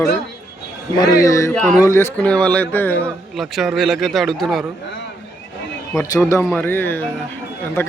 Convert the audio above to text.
మరి కొనుగోలు చేసుకునే వాళ్ళైతే 1,60,000కైతే అడుగుతున్నారు. మరి చూద్దాం మరి ఎంత.